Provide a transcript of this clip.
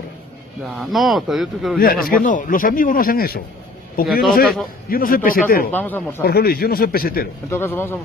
Ya, no, pero yo te quiero. Mira, es que no, los amigos no hacen eso. Porque yo no soy pesetero. Vamos a almorzar. Jorge Luis, yo no soy pesetero. En todo caso, vamos a almorzar.